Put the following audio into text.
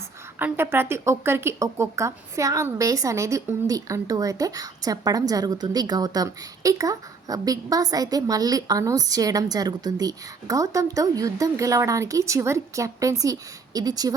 అంటే ప్రతి ఒక్కరికి ఒక్కొక్క ఫ్యాన్ బేస్ అనేది ఉంది అంటూ అయితే చెప్పడం జరుగుతుంది గౌతమ్. ఇక బిగ్ బాస్ అయితే మళ్ళీ అనౌన్స్ చేయడం జరుగుతుంది, గౌతమ్తో యుద్ధం గెలవడానికి చివరి కెప్టెన్సీ ఇది చివరి.